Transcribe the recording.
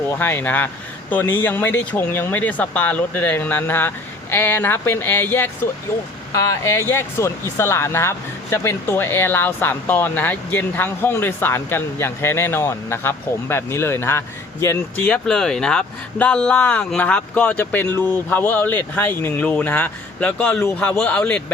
ให้นะฮะตัวนี้ยังไม่ได้ชงยังไม่ได้สปารถใดๆทั้งนั้นนะฮะแอร์นะครับเป็นแอร์แยกส่วน แอร์แยกส่วนอิสระนะครับ จะเป็นตัวแอร์ราว 3 ตอนนะฮะเย็นทั้งห้องโดยสารกันอย่างแท้แน่นอนนะครับผมแบบนี้เลยนะฮะเย็นเจี๊ยบเลยนะครับ ด้านล่างนะครับก็จะเป็นรู power outlet ให้อีกหนึ่งรูนะฮะแล้วก็รู power outlet.